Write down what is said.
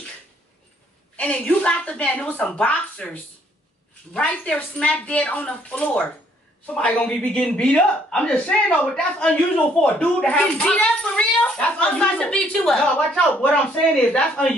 And then you got the van. There was some boxers right there, smack dead on the floor. Somebody gonna be getting beat up. I'm just saying though, but that's unusual for a dude to have beat up for real? That's unusual. I'm about to beat you up. No, watch out. What I'm saying is that's unusual.